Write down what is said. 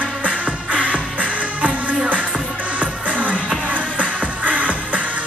I N U T.